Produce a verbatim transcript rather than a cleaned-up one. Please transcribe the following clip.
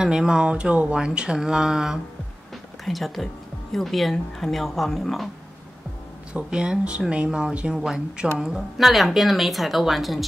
那眉毛就完成啦，看一下对比，右边还没有画眉毛，左边是眉毛已经完妆了。那两边的眉彩都完成。